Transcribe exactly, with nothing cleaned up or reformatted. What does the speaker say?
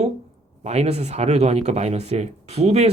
마이너스 사를 더하니까 마이너스 일. 두 배.